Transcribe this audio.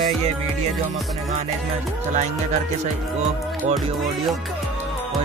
ये मीडिया जो हम अपने गाने इसमें चलाएंगे करके सही वो ऑडियो वॉडियो। और।